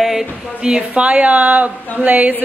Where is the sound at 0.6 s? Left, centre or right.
Centre.